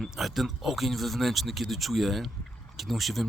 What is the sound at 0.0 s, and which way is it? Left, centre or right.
Speech, centre.